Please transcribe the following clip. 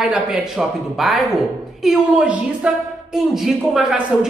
Na pet shop do bairro e o lojista indica uma ração de